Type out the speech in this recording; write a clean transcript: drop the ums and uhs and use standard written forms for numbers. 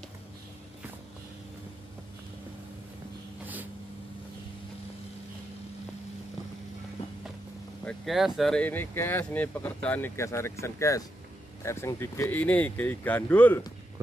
Oke guys, hari ini guys, ini pekerjaan nih guys, Ericsson guys. Ericsson di GI ini, GI Gandul.